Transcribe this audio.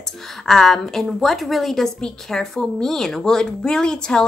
And what really does be careful mean? Will it really tell